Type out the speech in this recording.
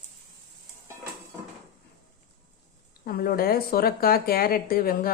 நம்மளோட சொரக்காய், கேரட்டு,